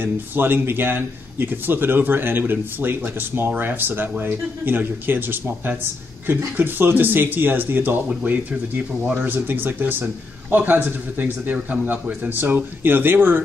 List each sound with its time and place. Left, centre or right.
0.0 s a man's voice: right